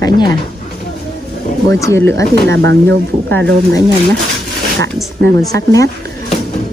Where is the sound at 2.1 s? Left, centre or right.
Right.